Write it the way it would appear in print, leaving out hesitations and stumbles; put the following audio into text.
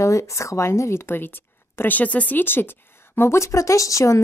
Дали схвальну відповідь. Про що це свідчить? Мабуть, про те, що